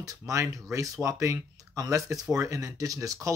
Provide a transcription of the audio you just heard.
Mind race swapping unless it's for an indigenous culture.